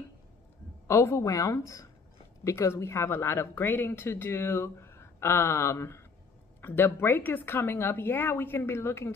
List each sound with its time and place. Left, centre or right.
0.8 s a woman's voice: left